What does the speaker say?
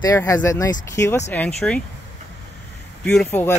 There has that nice keyless entry. Beautiful leather.